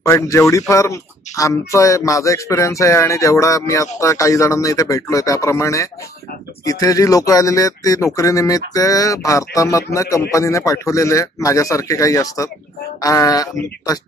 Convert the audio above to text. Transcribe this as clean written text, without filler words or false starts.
पण जेवढी फार माझा एक्सपिरियन्स आहे आणि जेवढा मी आता काही जणांना इथे भेटलोय, त्याप्रमाणे इथे जी लोक आलेली आहेत ती नोकरीनिमित्त भारतामधनं कंपनीने पाठवलेले माझ्यासारखे काही असतात.